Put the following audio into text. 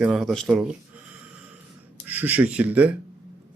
Arkadaşlar olur. Şu şekilde.